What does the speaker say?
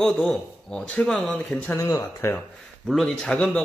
꺼도 채광은 괜찮은 것 같아요. 물론 이 작은 방